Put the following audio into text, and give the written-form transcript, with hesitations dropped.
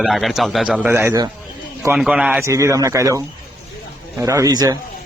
આગળ ચાલતા ચાલતા જાય છે. કોણ કોણ આયા છે એ બી તમને કહી દઉં. રવિ છે.